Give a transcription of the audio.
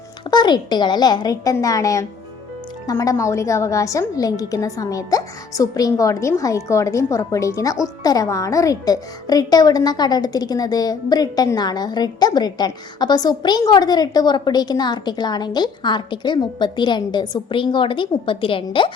അപ്പോൾ റിട്ടുകൾ അല്ലേ? റിട്ട് എന്താണ്? നമ്മുടെ മൗലികാവകാശം ലംഘിക്കുന്ന സമയത്ത് സുപ്രീം കോടതിയും ഹൈക്കോടതിയും പുറപ്പെടുവിക്കുന്ന ഉത്തരവാണ് റിട്ട്. റിട്ട് എവിടുന്ന കടമെടുത്തിരിക്കുന്നത്? ബ്രിട്ടൻ എന്നാണ്. Writ Britain. അപ്പോൾ സുപ്രീം കോടതി റിട്ട് പുറപ്പെടുവിക്കുന്ന ആർട്ടിക്കിൾ ആണെങ്കിൽ ആർട്ടിക്കിൾ 32. സുപ്രീം കോടതി 32.